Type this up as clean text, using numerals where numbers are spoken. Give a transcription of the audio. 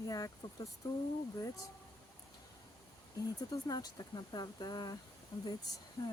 Jak po prostu być i co to znaczy tak naprawdę być.